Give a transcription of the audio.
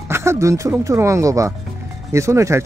아, 눈 초롱초롱한 거 봐. 얘 손을 잘.